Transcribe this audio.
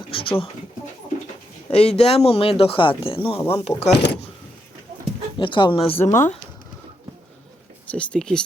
Так що йдемо ми до хати. Ну, а вам покажу, яка в нас зима. Це стільки.